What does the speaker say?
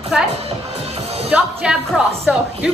Okay? Duck, jab, cross. So do